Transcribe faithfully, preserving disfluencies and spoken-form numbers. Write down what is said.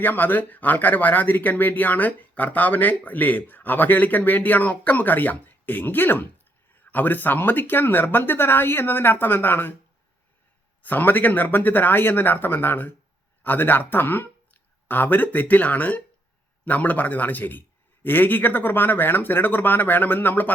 അത് ആൾക്കാർ വരാതിരിക്കാൻ വേണ്ടിയാണ്, കർത്താവിനെ അല്ലേ അവഹേളിക്കാൻ വേണ്ടിയാണെന്നൊക്കെ നമുക്കറിയാം. എങ്കിലും അവർ സമ്മതിക്കാൻ നിർബന്ധിതരായി എന്നതിന്റെ അർത്ഥം എന്താണ്? സമ്മതിക്കാൻ നിർബന്ധിതരായി എന്നതിന്റെ അർത്ഥം എന്താണ്? അതിന്റെ അർത്ഥം അവർ തെറ്റിലാണ്, നമ്മൾ പറഞ്ഞതാണ് ശരി. ഏകീകൃത കുർബാന വേണം, സിനഡ് കുർബാന വേണമെന്ന് നമ്മൾ.